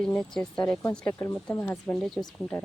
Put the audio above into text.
Business చేస్తారు. Accounts లెక్కలు మొత్తం మా హస్బెండే చూసుకుంటారు.